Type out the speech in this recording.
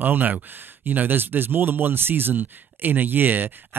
Oh no, you know, there's more than one season in a year.